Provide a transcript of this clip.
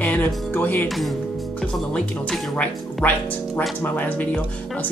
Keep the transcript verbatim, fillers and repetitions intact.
And if, go ahead and click on the link, and it'll take you right, right, right to my last video. I'll see.